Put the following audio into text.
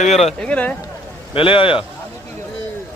എങ്ങനെ? വിലയായ?